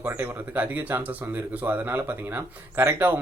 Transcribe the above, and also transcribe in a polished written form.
குறட்டை விடுறதுக்கு அதிக சான்சஸ் வந்து இருக்குது. ஸோ அதனால பார்த்தீங்கன்னா கரெக்டாக.